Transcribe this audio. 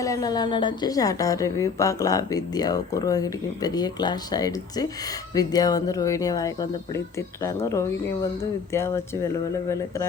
நல்லா நடந்துச்சு. ஷார்ட்டாக ரிவ்யூ பார்க்கலாம். வித்யாவுக்கும் ரோஹிணிக்கும் பெரிய கிளாஷ் ஆகிடுச்சு. வித்யா வந்து ரோஹிணியை வாய்க்கு வந்தபடி திட்டுறாங்க. ரோஹிணியை வந்து வித்யா வச்சு வெள வெள வெளுக்கிறாங்க.